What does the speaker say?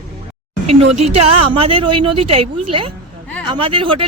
এই নদীটা আমাদের ওই নদীটাই, বুঝলে? আমাদের হোটেল।